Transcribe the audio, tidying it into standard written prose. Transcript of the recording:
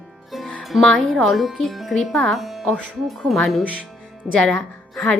মায়ের অলৌকিক কৃপা অসংখ্য মানুষ যারা।